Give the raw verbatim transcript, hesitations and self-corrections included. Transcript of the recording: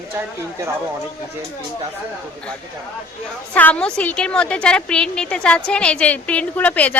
চাই প্রিন্টের আরো অনেক ডিজাইন প্রিন্ট আছে, যদি লাগে জানাবেন। সামু সিল্কের মধ্যে যারা প্রিন্ট নিতে চাচ্ছেন, এই যে প্রিন্টগুলো পেয়ে।